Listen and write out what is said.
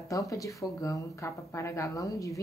Tampa de fogão, capa para galão de